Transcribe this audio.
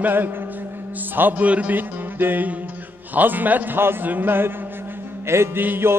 Sabır bitti, hazmet hazmet ediyor.